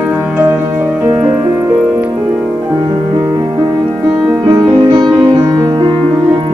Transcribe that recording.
(no speech)